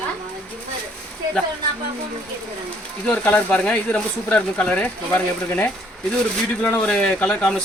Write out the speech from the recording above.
இது ஒரு கலர் பாருங்க. இது ரொம்ப சூப்பராக இருக்கும் கலரு. பாருங்க எப்படி இருக்குன்னு. இது ஒரு பியூட்டிஃபுல்லான ஒரு கலர் காம்பினேஷன்.